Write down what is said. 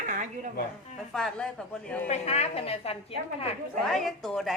หาอยู่แล้วบ่ ไปฟาดเลยข่อยบ่เหลียว ไปหาแต่แม่สันเขียนค่ะ ว่ายังตัวใด